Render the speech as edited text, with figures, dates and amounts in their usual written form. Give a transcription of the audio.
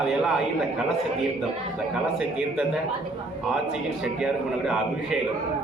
அதெல்லாம் ஆகி இந்த கலச தீர்த்தம், இந்த கலச தீர்த்தத்தை ஆட்சிக்கும் செட்டியாருக்கும் பண்ணக்கூடிய அபிஷேகம்.